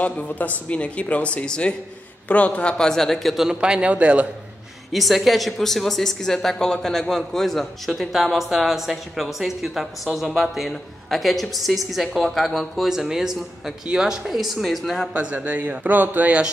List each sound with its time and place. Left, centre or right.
0.0 s speech: left; by 3.4 s centre
3.4 s a man's voice: centre
4.9 s speech: centre
15.2 s a man's voice: right